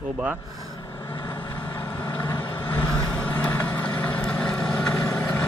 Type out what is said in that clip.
ઓ બા.